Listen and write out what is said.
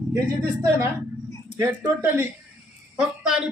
हे जे दिसतंय ना, हे टोटली फक्त आणि